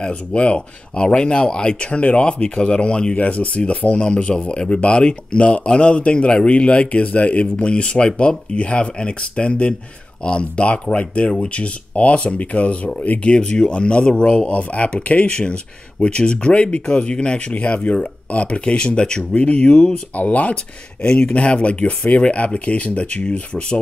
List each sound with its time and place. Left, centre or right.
0.0 s speech: left
20.2 s speech: left
21.0 s speech: left